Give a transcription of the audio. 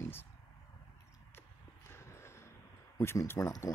Which means we're not going.